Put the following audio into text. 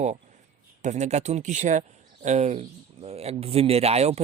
Pewne gatunki się jakby wymierają,